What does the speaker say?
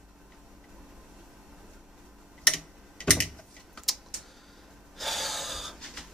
(no speech)